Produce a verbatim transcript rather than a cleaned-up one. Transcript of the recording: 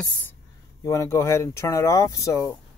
You wanna go ahead and turn it off. So.